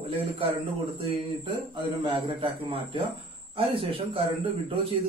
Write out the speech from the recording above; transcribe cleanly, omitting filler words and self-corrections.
അല്ലെങ്കിൽ കറണ്ട് കൊടുത്തു കഴിഞ്ഞിട്ട് അതിനെ മാഗ്നറ്റ് ആക്കി മാറ്റുക. അതിനുശേഷം കറണ്ട് വിഡ്രോ ചെയ്ത്.